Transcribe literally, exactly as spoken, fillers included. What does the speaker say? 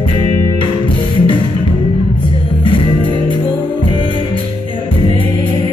Turning forward and